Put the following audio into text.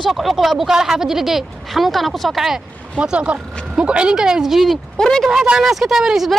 Soo kacuu qaba abukaala xaafadii la geey, xanuunkana ku soo kacee mootadan kor ma ku celin karaa, isjiidin. War ninka maxaa tahay anaa iska taabanaysid?